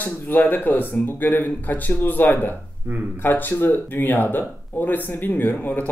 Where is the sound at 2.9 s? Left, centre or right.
Right.